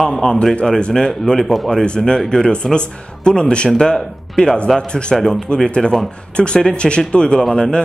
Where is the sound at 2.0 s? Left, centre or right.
Centre.